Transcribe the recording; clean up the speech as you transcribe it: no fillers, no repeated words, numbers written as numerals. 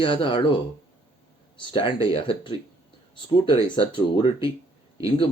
ஆளோ ஸ்டாண்டை அகற்றி ஸ்கூட்டரை சற்று உருட்டி இங்கும்.